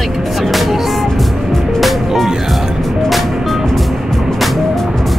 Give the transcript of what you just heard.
Like a couple days. Oh yeah.